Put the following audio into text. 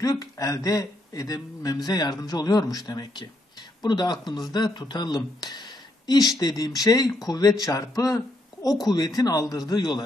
Elde edebilmemize yardımcı oluyormuş demek ki. Bunu da aklımızda tutalım. İş dediğim şey kuvvet çarpı o kuvvetin aldırdığı yola.